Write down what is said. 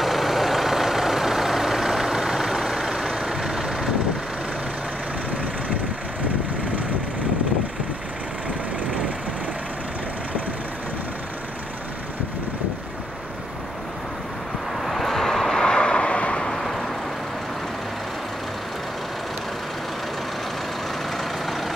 (no speech)